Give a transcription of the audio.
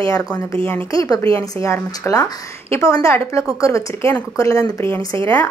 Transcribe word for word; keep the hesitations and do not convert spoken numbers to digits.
இருக்கும் அந்த பிரியாணிக்கு. இப்போ பிரியாணி செய்ய ஆரம்பிச்சுக்கலாம். இப்போ வந்து அடுப்பில் குக்கர் வச்சுருக்கேன். நான் குக்கரில் தான் இந்த பிரியாணி செய்கிறேன்.